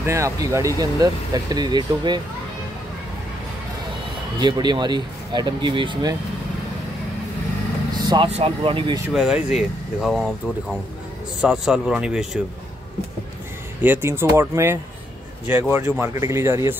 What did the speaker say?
हैं आपकी गाड़ी के अंदर फैक्ट्री रेटों पे। ये बड़ी हमारी एटम की बेस में 7 साल पुरानी बेस ट्यूब है गाइस, ये दिखाऊँ आपको दिखाऊँ, 7 साल पुरानी बेस ट्यूब। ये 300 वाट में जैगवार जो मार्केट के लिए जा रही है।